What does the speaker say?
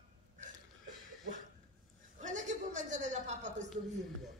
Quando è che può mangiare la pappa questo bimbo?